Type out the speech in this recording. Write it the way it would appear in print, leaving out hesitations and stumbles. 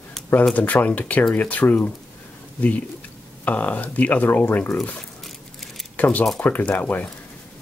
rather than trying to carry it through the other O-ring groove. It comes off quicker that way.